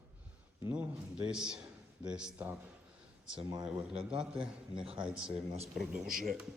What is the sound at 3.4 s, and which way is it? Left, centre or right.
Speech, centre.